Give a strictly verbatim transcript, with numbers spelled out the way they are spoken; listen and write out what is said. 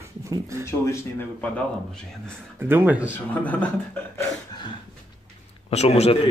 Нічого лишнього не випадало, може, я не знаю. Ти думаєш? Що вона надо. А що, може,